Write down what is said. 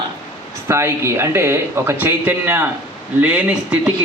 స్థాయికి, అంటే ఒక చైతన్య లేని స్థితికి.